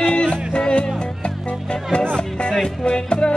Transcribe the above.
Así se encuentra.